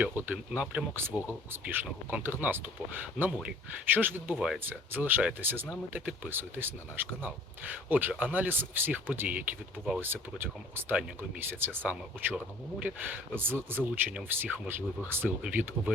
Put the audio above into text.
Один напрямок свого успішного контрнаступу на морі. Що ж відбувається? Залишайтеся з нами та підписуйтесь на наш канал. Отже, аналіз всіх подій, які відбувалися протягом останнього місяця саме у Чорному морі, з залученням всіх можливих сил від